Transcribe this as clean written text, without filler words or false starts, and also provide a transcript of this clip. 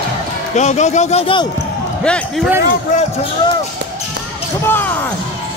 Go, go, go, go, go. Brett, be ready. Turn around, Brett, turn around. Come on.